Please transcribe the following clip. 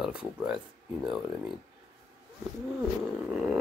Not a full breath, you know what I mean.